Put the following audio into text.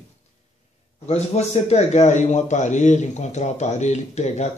Agora, se você pegar aí um aparelho, encontrar um aparelho e pegar